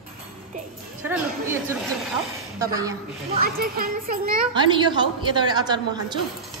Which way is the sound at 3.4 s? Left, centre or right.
Right.